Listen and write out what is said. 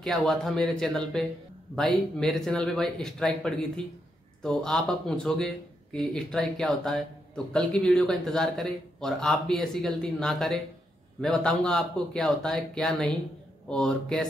क्या हुआ था मेरे चैनल पे। भाई मेरे चैनल पे भाई स्ट्राइक पड़ गई थी। तो आप अब पूछोगे कि स्ट्राइक क्या होता है, तो कल की वीडियो का इंतज़ार करें और आप भी ऐसी गलती ना करें। मैं बताऊंगा आपको क्या होता है क्या नहीं और कैसे।